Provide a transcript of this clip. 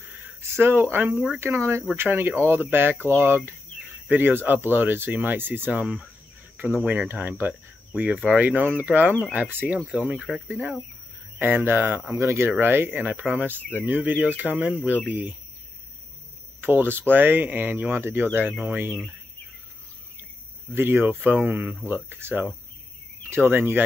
So I'm working on it. We're trying to get all the backlogged videos uploaded, so you might see some from the winter time, but we have already known the problem. I see I'm filming correctly now, and I'm going to get it right, and I promise the new videos coming will be full display, and you won't have to deal with that annoying video phone look. So till then, you guys.